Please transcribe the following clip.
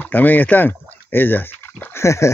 También están ellas.